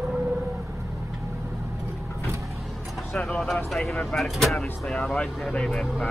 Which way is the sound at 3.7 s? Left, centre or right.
Centre.